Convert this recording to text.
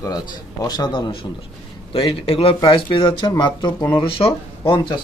করা আছে, অসাধারণ সুন্দর। তো এগুলোর প্রাইস পেয়ে যাচ্ছেন মাত্র 1550।